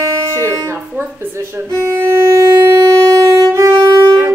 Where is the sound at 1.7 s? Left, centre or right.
Right.